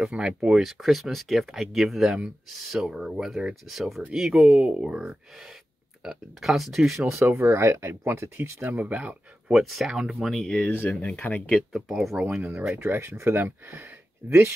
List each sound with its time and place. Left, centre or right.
0.1 s speech: centre
7.1 s speech: right
8.6 s speech: right
9.5 s speech: centre
11.0 s speech: left
11.7 s speech: centre
12.7 s speech: right